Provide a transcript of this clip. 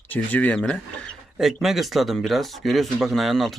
Civciv yemine. Ekmek ısladım biraz. Görüyorsunuz bakın ayağının altına.